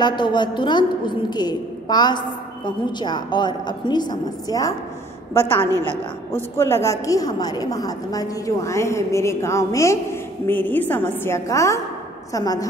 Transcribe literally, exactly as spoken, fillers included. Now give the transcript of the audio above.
तो वह तुरंत उनके पास पहुंचा और अपनी समस्या बताने लगा। उसको लगा कि हमारे महात्मा जी जो आए हैं मेरे गांव में, मेरी समस्या का समाधान।